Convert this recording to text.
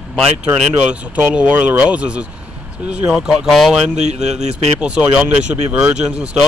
Might turn into a total War of the Roses. Is just, you know, calling these people so young they should be virgins.